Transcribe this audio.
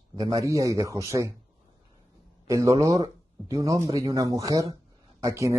De María y de José, el dolor de un hombre y una mujer a quienes